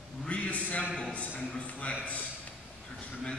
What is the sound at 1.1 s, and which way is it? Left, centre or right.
A man's voice, left.